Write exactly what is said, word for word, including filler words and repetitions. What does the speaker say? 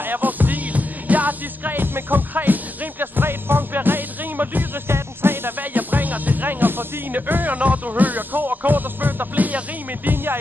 Er vores stil. Jeg er diskret, men konkret. Rim bliver spredt, funk bliver ret. Rim og lyrisk attentat af hvad jeg bringer. Det ringer for dine ører, når du hører K og K, der spytter flere rim end linjer.